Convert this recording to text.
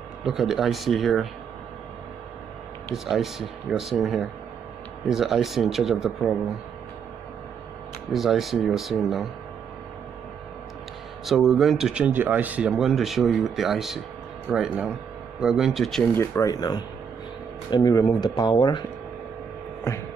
Look at the IC here. This IC you're seeing here is the IC in charge of the problem. This IC you're seeing now. So we're going to change the IC. I'm going to show you the IC right now. We're going to change it right now. Let me remove the power.